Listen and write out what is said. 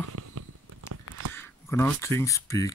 Bukan allting spik.